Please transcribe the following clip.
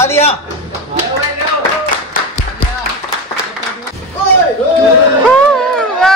दिया।